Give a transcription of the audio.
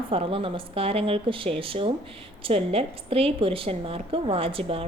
ഫർള് നമസ്കാരങ്ങൾക്ക് ശേഷവും ചൊല്ലൽ സ്ത്രീ പുരുഷന്മാർക്ക് വാജിബാണ്.